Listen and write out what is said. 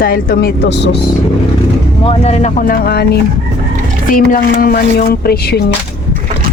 Style tomato sauce. Kumuha na rin ako ng anim. Same lang naman yung presyo niya.